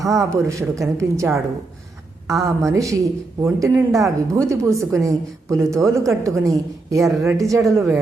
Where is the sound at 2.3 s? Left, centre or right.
Centre.